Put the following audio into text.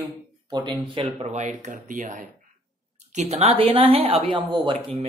Potential provide कर दिया है। कितना देना है अभी हम वो वर्किंग में।